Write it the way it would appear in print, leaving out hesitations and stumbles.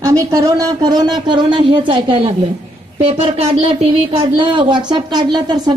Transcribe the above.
आम्ही corona corona corona हेच ऐकायला लागलोय. पेपर काढलं, टीव्ही काढलं, व्हॉट्सअप काढलं तर.